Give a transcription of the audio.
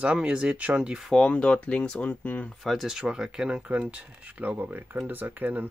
Ihr seht schon die Form dort links unten, falls ihr es schwach erkennen könnt. Ich glaube aber, ihr könnt es erkennen.